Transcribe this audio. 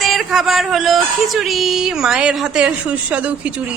খাবার হলো খিচুড়ি, মায়ের হাতের সুস্বাদু খিচুড়ি।